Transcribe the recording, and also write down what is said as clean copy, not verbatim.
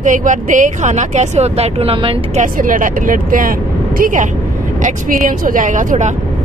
तो एक बार देख आना कैसे होता है टूर्नामेंट, कैसे लड़ते हैं, ठीक है, एक्सपीरियंस हो जाएगा थोड़ा।